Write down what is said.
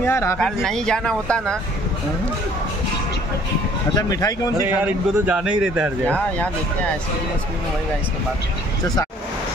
यार। कल नहीं जाना होता ना। अच्छा मिठाई कौन सी? यार इनको तो जाना ही रहता है हर जगह। यहाँ देखते हैं, आइसक्रीम होएगा इसके बाद। अच्छा।